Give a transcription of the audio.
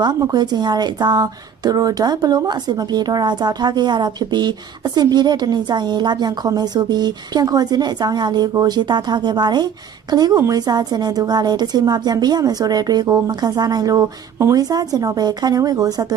မခွဲချင်ရတဲ့အကြောင်းသူတို့အတွက်ဘလို့မှအဆင်မပြေတော့တာကြောင့်ထားခဲ့ရတာဖြစ်ပြီးအဆင်ပြေတဲ့တနေ့ကျရင်လာပြန်ခေါ်မယ်ဆိုပြီးပြန်ခေါ်ချင်တဲ့အကြောင်းအရာလေးကိုရေးသားထားခဲ့ပါတယ်။ကလေးကိုမွေးစားချင်တဲ့သူကလည်းတစ်ချိန်မှပြန်ပေးရမယ်ဆိုတဲ့အတွေးကိုမခံစားနိုင်လို့မမွေးစားချင်တော့ပဲခိုင်နေဝေကိုဆက်သွယ်